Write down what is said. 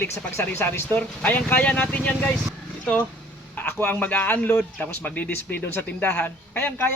Sa pagsari-sari store. Kayang-kaya natin yan, guys. Ito, ako ang mag-a-unload tapos magdi-display doon sa tindahan. Kayang-kaya.